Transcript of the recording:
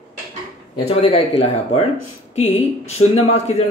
याच्यामध्ये काय केलं आहे आपण की 0 मार्क्स किती?